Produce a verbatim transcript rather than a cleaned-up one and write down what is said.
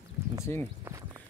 فهمتيني.